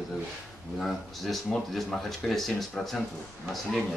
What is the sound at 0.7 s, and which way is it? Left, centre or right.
Speech, centre.